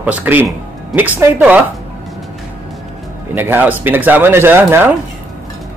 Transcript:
Tapos cream. Mix na ito ah. Pinagsama na siya ng